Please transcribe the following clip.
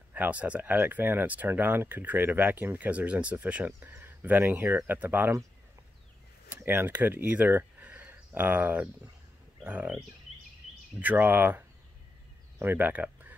House has an attic fan and it's turned on, could create a vacuum because there's insufficient venting here at the bottom, and could either draw, let me back up.